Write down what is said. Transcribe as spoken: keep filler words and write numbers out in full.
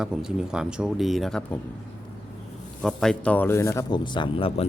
ผมที่มีความโชคดีนะครับผม ก็ไปต่อเลยนะครับผมสำหรับวัน